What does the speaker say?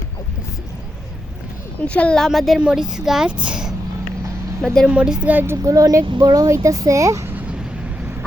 আইতাছি ইনশাল্লাহ। আমাদের মরিচ গাছগুলো অনেক বড় হইতাছে।